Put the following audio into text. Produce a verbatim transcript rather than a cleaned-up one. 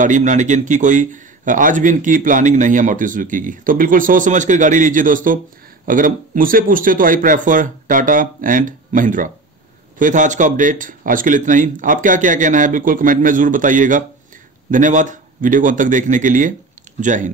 गाड़ी बनाने की इनकी कोई आज भी इनकी प्लानिंग नहीं है मारुति सुजुकी की। तो बिल्कुल सोच समझ कर गाड़ी लीजिए दोस्तों। अगर मुझसे पूछते हो तो I prefer Tata and Mahindra. तो ये था आज का अपडेट, आज के लिए इतना ही। आप क्या क्या कहना है बिल्कुल कमेंट में जरूर बताइएगा। धन्यवाद वीडियो को अंत तक देखने के लिए। जय हिंद।